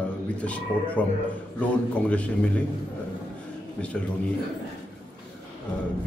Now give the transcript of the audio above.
With the support from lone Congress MLA, Mr. Ronnie.